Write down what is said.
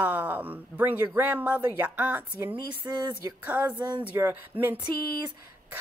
Bring your grandmother, your aunts, your nieces, your cousins, your mentees.